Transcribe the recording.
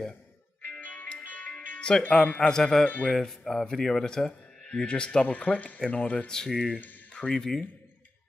So as ever with video editor, you just double click in order to preview.